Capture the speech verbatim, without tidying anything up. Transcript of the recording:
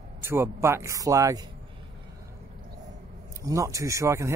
To a back flag. I'm not too sure I can hit.